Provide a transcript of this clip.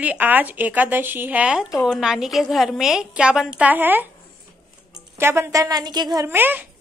आज एकादशी है तो नानी के घर में क्या बनता है? क्या बनता है नानी के घर में?